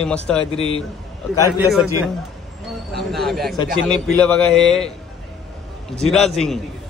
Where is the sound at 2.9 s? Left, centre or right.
Centre.